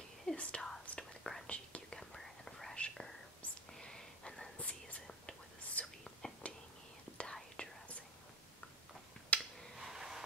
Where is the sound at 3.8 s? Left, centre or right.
Centre.